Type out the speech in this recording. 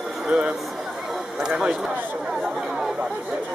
Byłem.